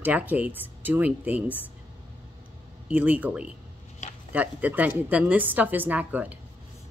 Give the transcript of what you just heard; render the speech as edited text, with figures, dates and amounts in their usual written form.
Decades doing things illegally. Then this stuff is not good.